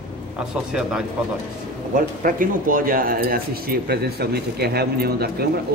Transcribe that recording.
À sociedade codoense. Agora, para quem não pode assistir presencialmente aqui a reunião da Câmara